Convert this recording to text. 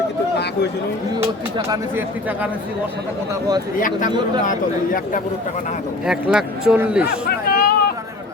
না কইছিল। তুই অতি টাকা নিছি, একটি টাকা নিছি, ওর সাথে কথা কওয়া। একটা গরু না তো, একটা গরুর টাকা না তো। 1,40,000।